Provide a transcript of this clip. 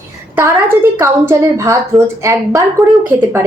তারা যদি কাউন চালের ভাত রোজ একবার করেও খেতে পারে।